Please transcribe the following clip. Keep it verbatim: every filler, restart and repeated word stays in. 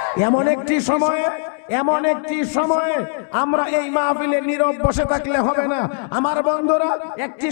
এমন একটি সময়ে এমন একটি সময়ে আমরা এই মাহফিলে নীরব বসে থাকলে হবে না। আমার বন্ধুরা, একটি।